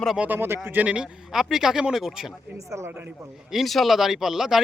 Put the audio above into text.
আমরা মতামত একটু জেনে নিই। আপনি কাকে মনে করছেন? ইনশাল্লাহ দাঁড়িপাল্লা। ইনশাল্লাহ দাঁড়িপাল্লা।